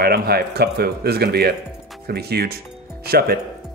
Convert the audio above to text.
All right, I'm hyped. Kubfu, this is gonna be it. It's gonna be huge. Shuppet.